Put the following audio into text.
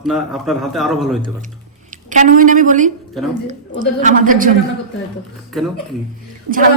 আপনার হাতে আরো ভালো হইতে পারতো। কেন হইনা আমি বলি? কেন? আমাদের জন্য। রান্না করতে হয়তো। কেন কি? ঝাল।